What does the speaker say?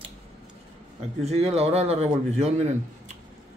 Aquí sigue la hora de la revolvición, miren.